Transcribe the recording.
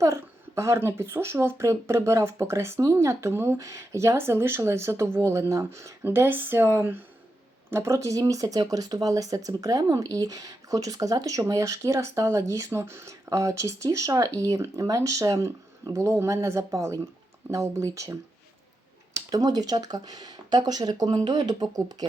Гарно підсушував, прибирав покрасніння, тому я залишилась задоволена. Десь на протязі місяця я користувалася цим кремом і хочу сказати, що моя шкіра стала дійсно чистіша і менше було у мене запалень на обличчі. Тому, дівчатка, також рекомендую до покупки.